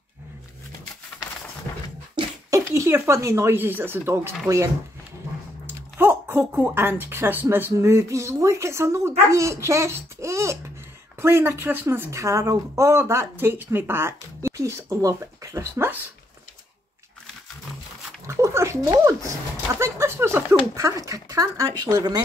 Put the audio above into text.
If you hear funny noises, it's the dogs playing. Hot cocoa and Christmas movies. Look, it's an old VHS tape. Playing a Christmas carol. Oh, that takes me back. Peace, love, Christmas. Oh, there's loads. I think this was a full pack. I can't actually remember.